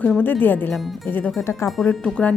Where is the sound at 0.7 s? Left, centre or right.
Centre.